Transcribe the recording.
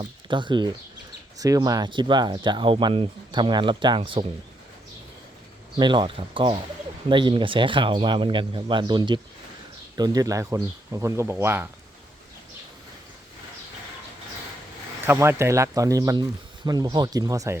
ก็คือ ซื้อมาคิดว่าจะเอามันทำงานรับจ้างส่ง ไม่รอดครับ ก็ได้ยินกระแสข่าวมาเหมือนกันครับ ว่าโดนยึด โดนยึดหลายคนบางคนก็บอกว่า คำว่าใจรักตอนนี้มันบ่พอกินพอใส่